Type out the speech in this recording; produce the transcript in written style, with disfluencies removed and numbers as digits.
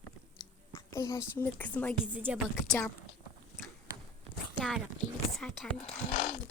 Arkadaşlar, şimdi kızıma gizlice bakacağım. Ya Rabbi, bilgisayar kendi kendine.